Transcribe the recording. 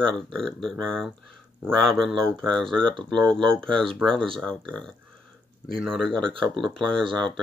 Got man, Robin Lopez. They got the Lopez brothers out there. You know, they got a couple of players out there.